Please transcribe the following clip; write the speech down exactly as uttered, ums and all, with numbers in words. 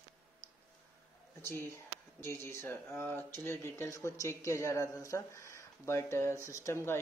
Ji ji ji sir, actually details को check किया जा रहा था sir, but system का।